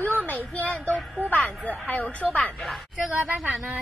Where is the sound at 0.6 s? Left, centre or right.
Left.